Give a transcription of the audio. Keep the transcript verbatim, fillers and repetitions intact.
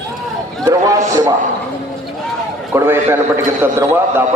ధ్రువ శివ. కుడివైపు ఎలపటి గిత్త ధ్రువ. దాప.